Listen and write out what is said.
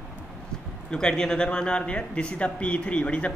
Look at the another one are there. This is the P3. What is the